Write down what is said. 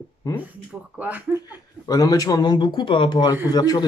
Pourquoi? Ouais, non, mais tu m'en demandes beaucoup par rapport à la couverture.